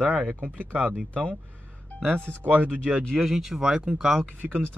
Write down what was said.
É complicado. Então, nessa escorre do dia a dia, a gente vai com o carro que fica no